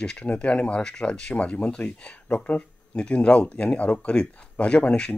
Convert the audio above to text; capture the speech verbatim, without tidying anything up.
ज्येष्ठ नेते आणि महाराष्ट्र राज्याचे माजी मंत्री डॉक्टर नितीन राऊत यांनी आरोप करीत भाजप आणि शिंदे.